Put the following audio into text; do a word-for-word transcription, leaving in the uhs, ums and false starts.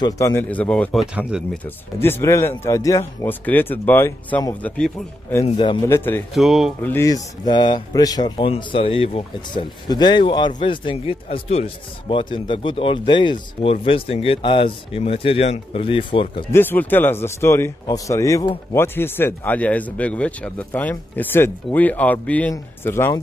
Tunnel is about eight hundred meters. This brilliant idea was created by some of the people in the military to release the pressure on Sarajevo itself. Today we are visiting it as tourists, but in the good old days we were visiting it as humanitarian relief workers. This will tell us the story of Sarajevo, what he said, Alija Izetbegovic at the time. He said, we are being surrounded.